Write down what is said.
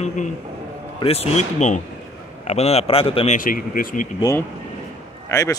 Com preço muito bom. A banana prata também achei aqui com preço muito bom. Aí, pessoal.